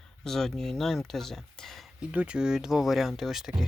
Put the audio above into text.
Задньої на МТЗ. Йдуть два варіанти ось таких.